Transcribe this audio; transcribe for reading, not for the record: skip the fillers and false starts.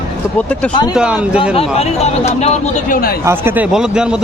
তো প্রত্যেকটা সুটাম দেহের মাল। পানির দামে দাম নেওয়ার মতো কেউ নাই। আজকে তো বলদ দেওয়ার মধ্যে।